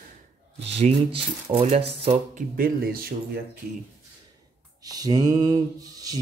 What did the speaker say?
Gente, olha só que beleza. Deixa eu ver aqui. Gente.